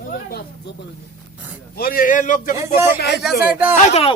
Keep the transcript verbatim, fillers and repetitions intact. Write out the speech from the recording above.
ওরে এ লোক যখন প্রথমে আসলো। এই দাঁড়াও।